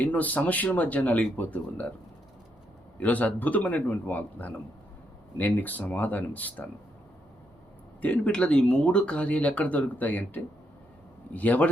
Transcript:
ఎన్నో సమస్యల మధ్య నలిగిపోతూ ఉన్నారు. ఈరోజు అద్భుతమైనటువంటి వాగ్దానం, నేను నీకు సమాధానం ఇస్తాను. దేవుని బిడ్డలు, ఈ మూడు కార్యాలు ఎక్కడ దొరుకుతాయి అంటే ఎవరి